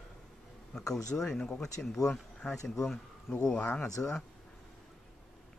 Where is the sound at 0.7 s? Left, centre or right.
Centre.